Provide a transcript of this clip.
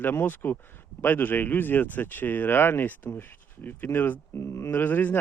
Для мозку байдуже, ілюзія це чи реальність, тому що він не розрізняє.